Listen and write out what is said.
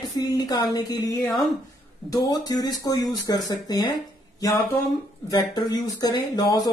Field निकालने के लिए हम दो थ्योरीज को यूज कर सकते हैं। या तो हम वेक्टर यूज करें, लॉज।